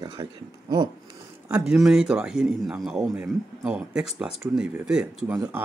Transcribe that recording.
Ka khai khen. Oh, a denominator ah hian in ang a awm em? Oh, x plus 2 nei ve ve. Chuwang chuan.